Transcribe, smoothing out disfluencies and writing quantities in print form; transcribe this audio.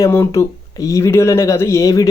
Amount ఈ వీడియోలోనే కాదు, ఏ వీడియో.